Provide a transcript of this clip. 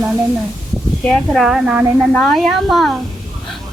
நான் என்ன கேட்குறா, நான் என்ன நாயாமா?